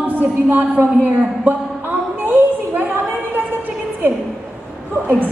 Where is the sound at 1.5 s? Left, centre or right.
Right.